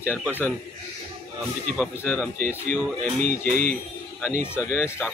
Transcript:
Chairperson, आमचे chief officer, आमचे ACO, ME, JE आनी सगळे स्टाफ.